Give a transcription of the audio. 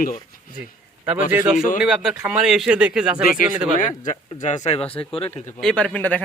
জি, তারপর যে দর্শক নেবে আপনার খামারে এসে দেখে যাচাই বাছাই করে নিতে পারবে, যাচাই বাছাই করে নিতে পারবে। এই পারপিনটা দেখেন।